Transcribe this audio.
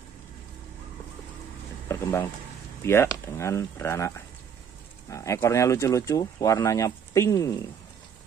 Berkembang biak dengan beranak. Nah, ekornya lucu-lucu, warnanya pink.